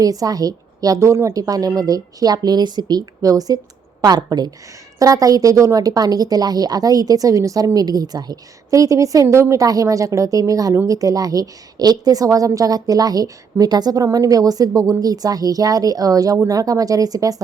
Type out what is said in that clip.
पुरेसं आहे. या 2 वाटी पाण्यामध्ये ही आपली रेसिपी व्यवस्थित पार पडेल. तर आता इथे 2 वाटी पाणी घेतलेलं आहे. आता इथे चवीनुसार मीठ घ्यायचं आहे. तर इथे मी सेंधव मीठ आहे माझ्याकडं, ते मी घालून घेतलेलं आहे. 1 ते 1.25 चमचा घातलेला आहे. मिठाचं प्रमाण व्यवस्थित बघून घ्यायचं आहे. ह्या ज्या उन्हाळ कामाच्या रेसिपी असतात.